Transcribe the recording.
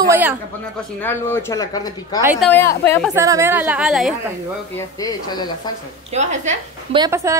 Voy a poner a cocinar, luego echar la carne picada. Ahí te voy a pasar a ver a la esta. Y luego que ya esté, echarle la salsa. ¿Qué vas a hacer? Voy a pasar a